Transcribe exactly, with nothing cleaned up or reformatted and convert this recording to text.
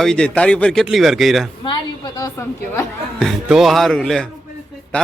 આવી જાય. તારી ઉપર કેટલી વાર કર્યા? મારી ઉપર તો અસંખ્ય વાર. તો સારું લે.